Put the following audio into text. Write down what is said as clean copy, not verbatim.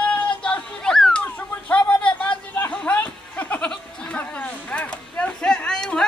जौसीले कुकुर सुकुर छ भने बाँधी राखौँ है। बेउसे आयौँ।